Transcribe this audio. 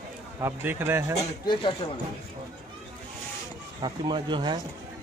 आप देख रहे हैं काकिमा जो है।